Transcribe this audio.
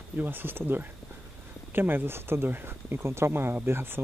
E o assustador. O que é mais assustador? Encontrar uma aberração.